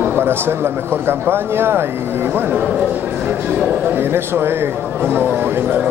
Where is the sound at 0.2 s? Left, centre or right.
Right.